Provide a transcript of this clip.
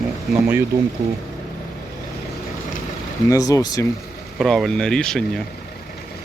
Ну, на мою думку, не зовсім правильне рішення.